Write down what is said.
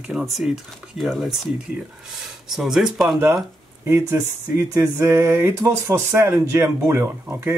Cannot see it here. Let's see it here. So this panda, it was for sale in GM Bullion. Okay,